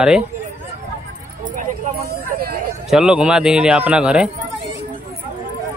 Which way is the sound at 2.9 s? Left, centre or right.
Centre.